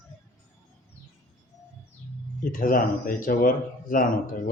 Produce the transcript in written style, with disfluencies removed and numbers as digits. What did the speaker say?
इथं जाणवतं, याच्यावर जाणवतं.